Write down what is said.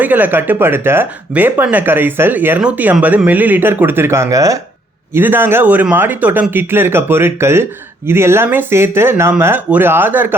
நோய்களை கட்டுப்படுத்த வேப்பெண்ணெய் கரைசல் 250 மில்லி லிட்டர் கொடுத்துருக்காங்க. இதுதாங்க ஒரு மாடித்தோட்டம் கிட்ல இருக்க பொருட்கள். இது எல்லாமே சேர்த்து நாம ஒரு ஆதார்.